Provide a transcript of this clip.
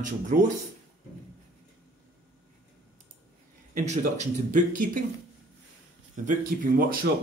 Growth, Introduction to Bookkeeping, the Bookkeeping Workshop.